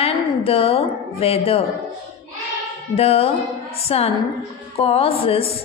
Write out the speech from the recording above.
The weather. The sun causes.